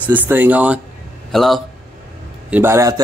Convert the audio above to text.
Is this thing on? Hello? Anybody out there?